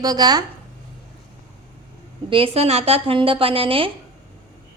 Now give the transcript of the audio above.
बघा, बेसन आता थंड पाण्याने.